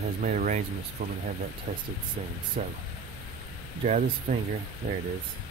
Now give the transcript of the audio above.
Has made arrangements for me to have that tested soon. So, dry this finger, there it is.